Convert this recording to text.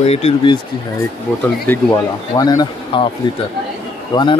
80 rupees की है एक बोतल बिग वाला, 1.5 लीटर। 1.